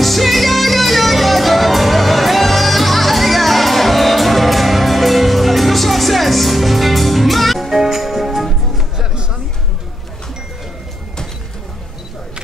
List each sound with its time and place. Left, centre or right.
0.0 s music: centre
8.9 s music: right